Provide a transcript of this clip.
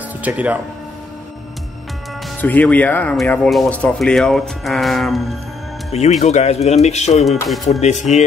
To check it out. So here we are, and we have all our stuff laid out. So here we go, guys. We're gonna make sure we put this here.